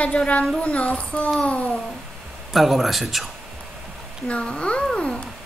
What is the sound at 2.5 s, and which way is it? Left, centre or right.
Speech, centre.